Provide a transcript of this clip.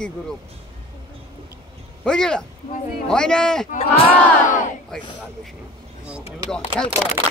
Group. বুজিলা? হয়নে? হয়। খেল কৰা।